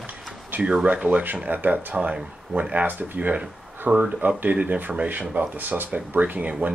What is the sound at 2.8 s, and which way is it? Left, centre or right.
Speech, right.